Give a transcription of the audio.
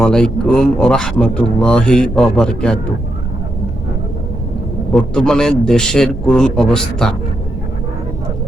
আলাইকুম ওরহমতুল্লাহি ওবারকাতু। বর্তমানে দেশের করুণ অবস্থা।